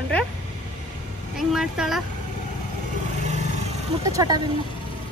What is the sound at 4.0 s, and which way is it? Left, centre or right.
Speech, centre.